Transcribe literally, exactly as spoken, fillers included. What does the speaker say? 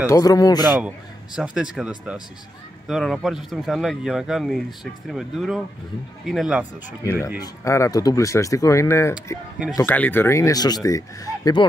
Αυτόδρομους. Μπράβο, σε αυτές τις καταστάσεις. Τώρα να πάρεις αυτό το μηχανάκι για να κάνεις extreme enduro mm-hmm. είναι λάθος επιλογή. Είναι λάθος. Άρα το tubeless ελαστικό είναι, είναι το καλύτερο, είναι ναι, σωστή. Ναι. Λοιπόν,